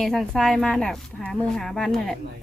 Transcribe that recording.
สั่งทรายมาแบบหามือหาบ้านนั่นแหละ